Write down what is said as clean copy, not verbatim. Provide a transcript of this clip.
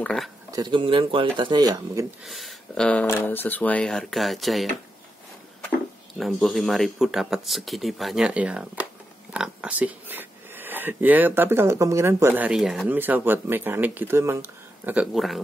Murah, jadi kemungkinan kualitasnya ya mungkin sesuai harga aja ya. 65.000 dapat segini banyak ya, apa sih ya. Tapi kalau kemungkinan buat harian, misal buat mekanik gitu emang agak kurang.